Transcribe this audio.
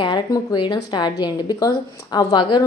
Carrot ముక్క వేయడం start చేయండి. Because ఆ వగరు.